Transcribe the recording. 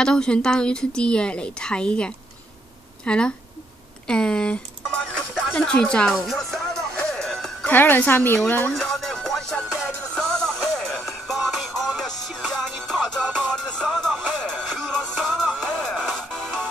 都好想 download YouTube 啲嘢嚟睇嘅，係啦，跟住就睇咗兩三秒啦。